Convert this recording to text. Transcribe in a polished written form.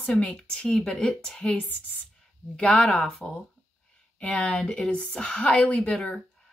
Also make tea, but it tastes god-awful and it is highly bitter.